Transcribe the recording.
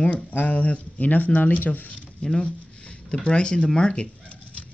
I'll have enough knowledge of, you know, the price in the market.